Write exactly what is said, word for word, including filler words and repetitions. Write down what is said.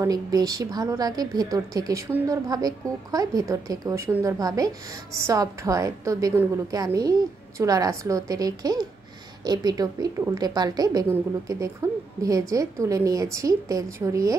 অনেক বেশি ভালো লাগে, ভেতর থেকে সুন্দরভাবে কুক হয়, ভেতর থেকেও সুন্দরভাবে সফট হয়। তো বেগুনগুলোকে আমি চুলার আঁচ লোতে রেখে এপিট ওপিট উল্টে পাল্টে বেগুনগুলোকে দেখুন ভেজে তুলে নিয়েছি তেল ঝরিয়ে।